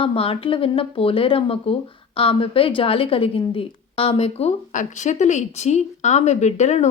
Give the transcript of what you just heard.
ఆ మాటలు విన్న పోలేరమ్మకు ఆమెపై జాలి కలిగింది. ఆమెకు అక్షతలు ఇచ్చి ఆమె బిడ్డలను.